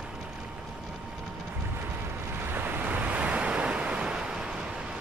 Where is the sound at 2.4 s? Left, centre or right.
Right.